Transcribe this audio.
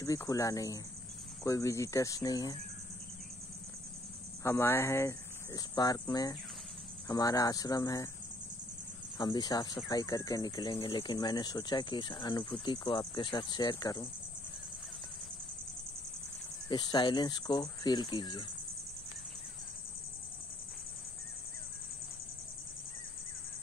भी खुला नहीं है, कोई विजिटर्स नहीं है। हम आए हैं इस पार्क में, हमारा आश्रम है, हम भी साफ सफाई करके निकलेंगे, लेकिन मैंने सोचा कि इस अनुभूति को आपके साथ शेयर करूं। इस साइलेंस को फील कीजिए।